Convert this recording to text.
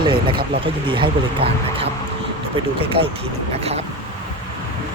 เลยนะครับ เราก็ยินดีให้บริการนะครับ เดี๋ยวไปดูใกล้ๆอีกทีหนึ่งนะครับ